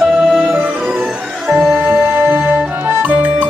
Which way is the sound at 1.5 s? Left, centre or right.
Right.